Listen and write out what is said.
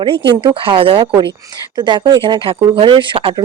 কিন্তু খাওয়া দাওয়া করি। তো দেখো এখানে ঠাকুর ঘরের।